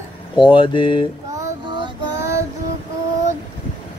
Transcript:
কদ। কদ কদ।